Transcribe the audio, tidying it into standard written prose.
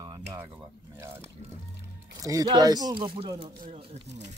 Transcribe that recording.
And dog go back to my yard. Eat rice. Go put on.